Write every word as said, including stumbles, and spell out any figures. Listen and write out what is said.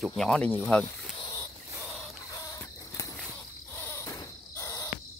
Chuột nhỏ đi nhiều hơn.